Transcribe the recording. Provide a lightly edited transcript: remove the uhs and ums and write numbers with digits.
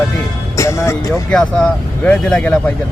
त्यांना योग्य असा वेळ दिला गेला पाहिजे.